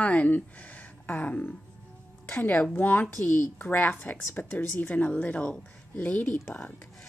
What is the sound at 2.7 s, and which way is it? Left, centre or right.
A woman's voice, left.